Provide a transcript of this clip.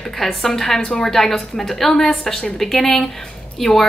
Because sometimes when we're diagnosed with mental illness, especially in the beginning, your